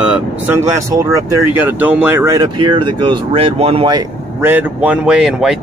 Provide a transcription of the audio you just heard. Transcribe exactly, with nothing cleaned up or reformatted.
Sunglass holder up there. You got a dome light right up here that goes red one white, red one way and white.